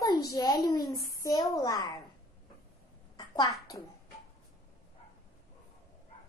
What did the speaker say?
Evangelho em seu lar. A 4.